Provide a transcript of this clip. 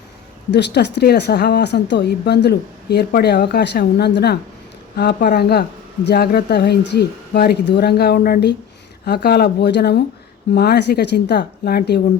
దుష్ట స్త్రీల సహవాసంతో ఇబ్బందులు ఏర్పడే అవకాశం ఉన్నందున ఆ పరంగా జాగ్రత్త వహించి వారికి దూరంగా ఉండండి. అకాల భోజనము, మానసిక చింత లాంటివి.